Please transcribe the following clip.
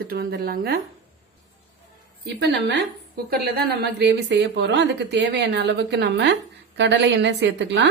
வந்துடலாங்க. இப்ப நம்ம குக்கர்ல தான் நம்ம கிரேவி செய்ய போறோம். அதுக்கு தேவையான அளவுக்கு நம்ம கடலை எண்ணெய் சேர்த்துக்கலாம்.